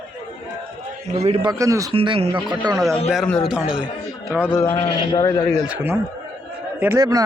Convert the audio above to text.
ఇంకా వీటి పక్కన చూసుకుంటే ఇంకా కొట్ట ఉండదు, అది బేరం జరుగుతూ ఉండదు. తర్వాత ధర అయితే అడిగి తెలుసుకుందాం. ఎట్లా చెప్పిన?